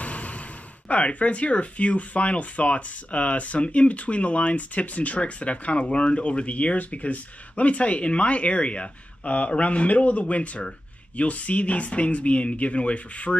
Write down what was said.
Alrighty, friends, here are a few final thoughts, some in-between the lines tips and tricks that I've kind of learned over the years, because let me tell you, in my area, around the middle of the winter, you'll see these things being given away for free.